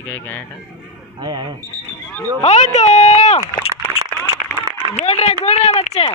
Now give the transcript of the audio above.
गए। हौदु। गुड रे, गुड रे बच्चे।